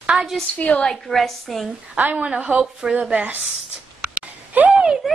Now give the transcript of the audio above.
I just feel like resting. I want to hope for the best. Hey,